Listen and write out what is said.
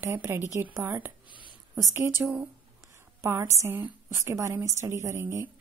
है predicate part, उसके जो पार्ट्स हैं उसके बारे में स्टडी करेंगे।